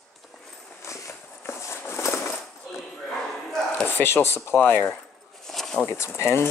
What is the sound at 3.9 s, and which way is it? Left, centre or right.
Speech, left.